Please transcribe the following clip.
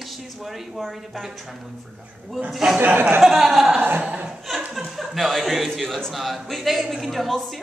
Issues? What are you worried about? We get trembling for governor. We'll do. No, I agree with you. Let's not. We can do a whole series.